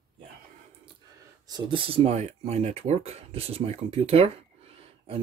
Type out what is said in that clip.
Yeah. So this is my network. This is my computer. And